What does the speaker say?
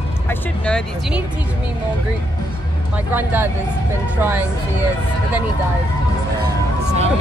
I should know these. You need to teach me more Greek. My granddad has been trying for years, but then he died.